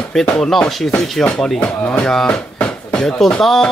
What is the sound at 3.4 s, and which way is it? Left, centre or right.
Speech, centre.